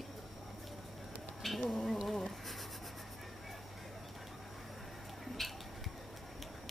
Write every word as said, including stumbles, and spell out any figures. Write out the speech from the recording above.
Oh.